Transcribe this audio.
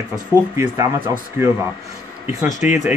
Etwas Frucht, wie es damals auch Skyr war. Ich verstehe jetzt ehrlich